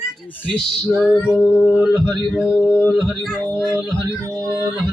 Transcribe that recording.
Krishna বল, Hari বল, Hari বল, Hari বল।